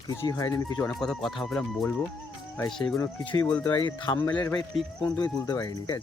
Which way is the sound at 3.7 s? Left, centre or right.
Centre.